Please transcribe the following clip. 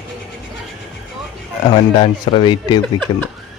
അവൻ ഡാൻസറെ വെയിറ്റ് ചെയ്ത് നിൽക്കുന്നു.